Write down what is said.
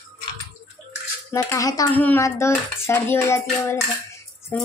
मैं कहता हूँ मत दो, सर्दी हो जाती है बोले।